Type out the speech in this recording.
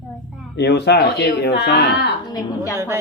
เอลซ่าเค้กเอลซ่า ในคุณจัง